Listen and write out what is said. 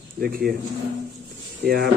देखिए यहाँ।